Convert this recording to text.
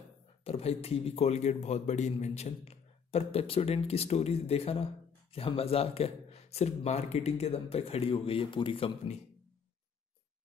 पर भाई थी भी कोलगेट बहुत बड़ी इन्वेंशन। पर पेप्सोडेंट की स्टोरी देखा ना, क्या मजाक है, सिर्फ मार्केटिंग के दम पे खड़ी हो गई है पूरी कंपनी।